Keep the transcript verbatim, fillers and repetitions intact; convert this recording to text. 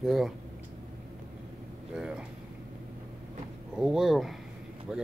Yeah. Yeah. Oh well. Like